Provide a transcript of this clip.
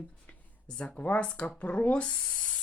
Закваска просто.